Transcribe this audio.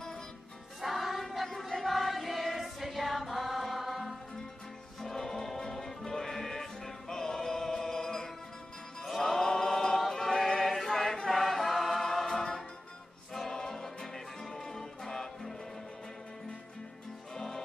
Santa Cruz del Valle se llama. Soto es el hall, Soto es la entrada, Soto es su patrón.